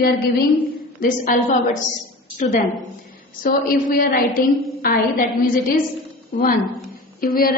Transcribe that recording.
We are giving this alphabets to them. So if we are writing I, that means it is 1. If we are